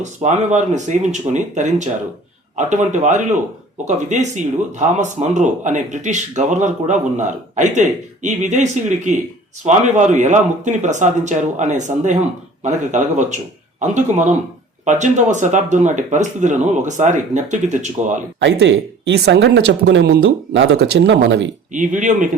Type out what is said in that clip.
స్వామివారిని సేవించుకుని తరించారు. అటువంటి వారిలో ఒక విదేశీయుడు థామస్ మన్రో అనే బ్రిటిష్ గవర్నర్ కూడా ఉన్నారు. అయితే ఈ విదేశీయుడికి స్వామివారు ఎలా ముక్తిని ప్రసాదించారు అనే సందేహం మనకు కలగవచ్చు. అందుకు మనం 18వ శతాబ్దం నాటి పరిస్థితులను ఒకసారి జ్ఞప్తికి తెచ్చుకోవాలి. అయితే ఈ సంఘటన చెప్పుకునే ముందు నాదొక చిన్న మనవి. ఈ వీడియో మీకు